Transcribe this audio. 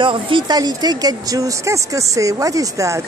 Alors, Vitalité Get Juice, qu'est-ce que c'est? What is that?